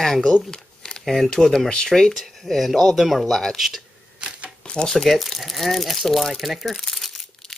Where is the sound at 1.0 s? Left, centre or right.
Centre.